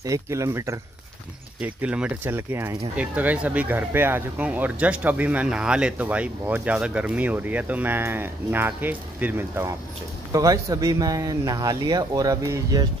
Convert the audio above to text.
1 kilometre चल के आए हैं। एक तो गाइस अभी घर पे आ चुका हूँ और जस्ट अभी मैं नहा लेता हूँ भाई, बहुत ज़्यादा गर्मी हो रही है, तो मैं नहा के फिर मिलता हूँ आपसे। तो गाइस अभी मैं नहा लिया और अभी जस्ट।